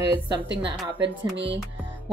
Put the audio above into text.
It's something that happened to me.